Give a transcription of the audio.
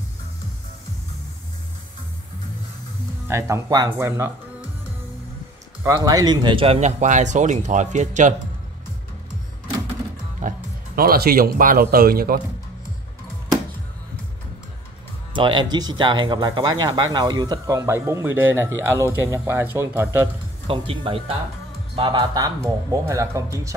Đây, tổng quan của em nó. Các bác lấy liên hệ cho em nha, qua hai số điện thoại phía trên. Đây, nó là sử dụng 3 đầu từ nha các bác. Rồi em Chiến xin chào, hẹn gặp lại các bác nha. Bác nào yêu thích con 740D này thì alo cho em nha, qua hai số điện thoại trên 0978 338 14 hay là 096.